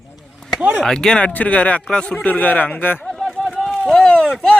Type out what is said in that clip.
Again அடிச்சிருக்காரு, across சுட்டு இருக்காரு அங்கே.